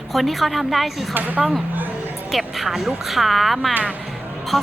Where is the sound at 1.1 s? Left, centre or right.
Right.